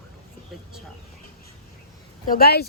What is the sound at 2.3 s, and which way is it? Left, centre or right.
Speech, left.